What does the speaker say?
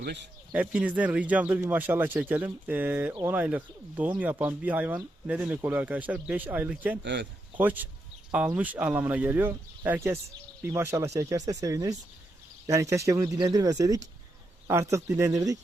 Hepinizden ricamdır bir maşallah çekelim. 10 aylık doğum yapan bir hayvan ne demek oluyor arkadaşlar? 5 aylıkken koç almış anlamına geliyor. Herkes bir maşallah çekerse seviniriz. Yani keşke bunu dillendirmeseydik. Artık dillendirdik.